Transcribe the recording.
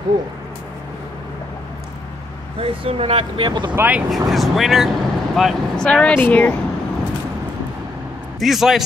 Cool. Pretty soon we're not going to be able to bike because winter, but it's already here. These life